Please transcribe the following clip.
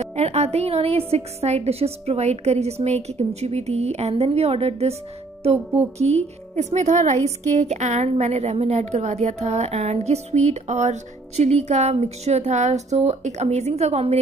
And आते ही इन्होंने ये 6 side dishes provide करी जिसमें एक किमची भी थी। And then we ordered this tteokbokki, इसमें था rice cake and मैंने रेमन ऐड करवा दिया था। एंड ये स्वीट और चिली का मिक्सचर था, सो एक अमेजिंग सा कॉम्बिनेशन।